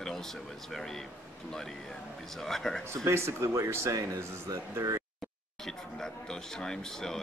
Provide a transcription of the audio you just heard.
It also was very bloody and bizarre. So basically what you're saying is that they're kid from those times, so.